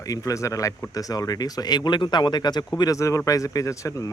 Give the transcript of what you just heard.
ইনফ্লুয়েন্সাররা live করতেছে already. So এগুলো কিন্তু আমাদের কাছে খুবই রিজনেবল প্রাইসে পেয়ে যাচ্ছেন।